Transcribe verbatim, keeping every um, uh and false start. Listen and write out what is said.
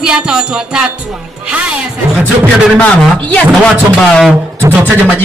Hata watu watatu. Haya sasa. Wakati huo pia Baby Mama, Yes. kuna watu ambao tutawataja majina.